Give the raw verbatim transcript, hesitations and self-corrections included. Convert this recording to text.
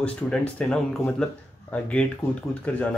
Students थे ना उनको मतलब गेट कूद कूद कर जाना।